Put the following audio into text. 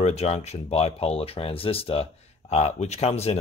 Junction bipolar transistor, which comes in